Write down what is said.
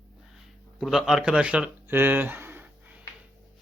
Burada arkadaşlar.